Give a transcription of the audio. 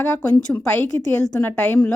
బాగా కొంచెం పైకి తేలుతున్న టైంలో.